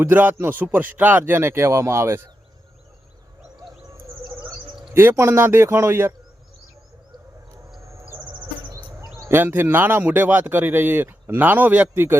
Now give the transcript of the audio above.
ગુજરાતનો સુપરસ્ટાર જેને કહેવામાં આવે છે, એ પણ ના દેખાણો યાર. એનાથી નાના મોઢે વાત કરી રહી, નાનો વ્યક્તિ.